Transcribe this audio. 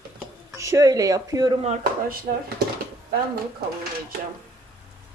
Şöyle yapıyorum arkadaşlar. Ben bunu kavuracağım.